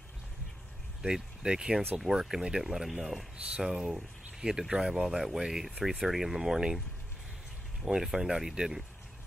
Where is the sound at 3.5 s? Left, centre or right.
Centre.